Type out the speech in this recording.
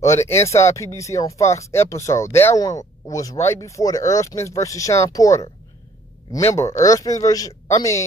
Of the Inside PBC on Fox episode. That one was right before the Errol Spence versus Shawn Porter. Remember, Errol Spence versus,